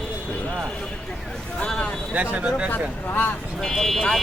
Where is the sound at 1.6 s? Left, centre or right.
Centre.